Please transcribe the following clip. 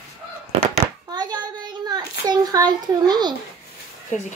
Why are they not saying hi to me? Because you